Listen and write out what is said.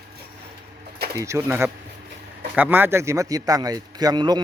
สี่ชุดนะครับ กลับมาจังสิมาติดตั้งไอ้เครื่องลง